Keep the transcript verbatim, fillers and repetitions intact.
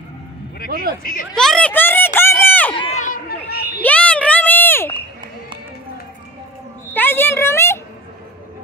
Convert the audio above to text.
¡Corre, corre, corre! ¡Bien, Romy! ¿Estás bien, Romy?